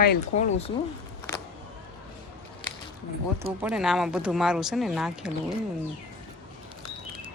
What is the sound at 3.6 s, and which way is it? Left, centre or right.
A woman's voice, centre.